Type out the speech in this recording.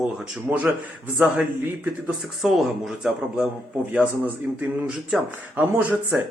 Чи може взагалі піти до сексолога? Може, ця проблема пов'язана з інтимним життям? А може, це?